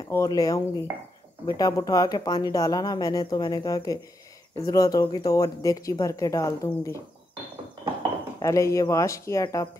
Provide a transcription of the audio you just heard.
और ले आऊँगी। बेटा उठा के पानी डाला ना मैंने, तो मैंने कहा कि ज़रूरत होगी तो और देगची भर के डाल दूँगी। पहले ये वाश किया टब।